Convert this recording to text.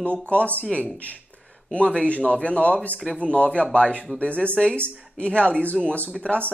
No quociente. 1 vezes 9 é 9, escrevo 9 abaixo do 16 e realizo uma subtração.